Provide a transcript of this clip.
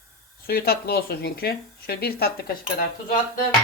Suyu tatlı olsun çünkü. Şöyle bir tatlı kaşık kadar tuzu attım.